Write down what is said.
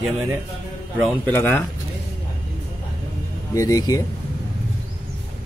ये मैंने ब्राउन पे लगाया, ये देखिए।